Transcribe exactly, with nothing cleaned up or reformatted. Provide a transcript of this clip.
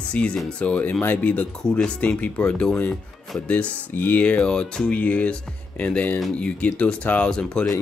Season. So it might be the coolest thing people are doing for this year or two years, and then you get those tiles and put it.